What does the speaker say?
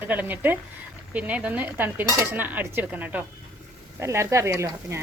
കളഞ്ഞിട്ട് പിന്നെ ഇതൊന്ന് തണുപ്പിന് ശേഷം അടിച്ചെടുക്കണം കേട്ടോ. അപ്പോൾ എല്ലാവർക്കും അറിയാമല്ലോ. അപ്പോൾ ഞാൻ.